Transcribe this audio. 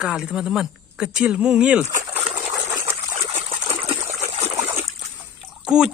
Kali teman-teman, kecil mungil.